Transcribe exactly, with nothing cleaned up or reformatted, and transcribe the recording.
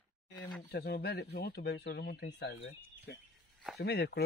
Ehm, cioè sono belle, sono molto belle, sono Mountain Style, eh. Sì. Secondo me del colore.